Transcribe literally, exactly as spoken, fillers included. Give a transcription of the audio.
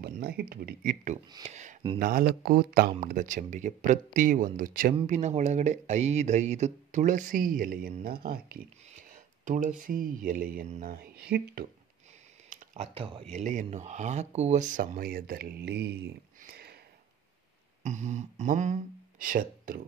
ಇಟ್ಬಿಡಿ. ಇಟ್ಟು ನಾಲ್ಕು ತಾಮ್ರದ ಚೆಂಬಿಗೆ ಪ್ರತಿಯೊಂದು ಚೆಂಬಿನ ಒಳಗಡೆ ಐದೈದು ತುಳಸಿ ಎಲೆಯನ್ನು ಹಾಕಿ. ತುಳಸಿ ಎಲೆಯನ್ನು ಇಟ್ಟು ಅಥವಾ ಎಲೆಯನ್ನು ಹಾಕುವ ಸಮಯದಲ್ಲಿ ಮಂ ಶತ್ರು.